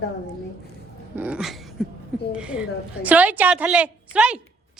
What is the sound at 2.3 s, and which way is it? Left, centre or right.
A woman's voice, centre.